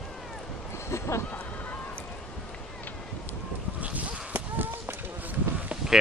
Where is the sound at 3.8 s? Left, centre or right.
Right.